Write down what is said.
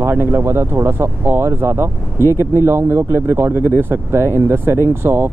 बाहर निकला हुआ था थोड़ा सा और ज़्यादा। ये कितनी लॉन्ग मेरे को क्लिप रिकॉर्ड करके दे सकता है in the settings of.